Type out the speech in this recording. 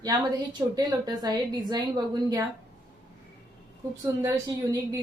यामध्ये हे छोटे लोटस आहे. डिझाईन बघून घ्या, खूप सुंदर अशी युनिक.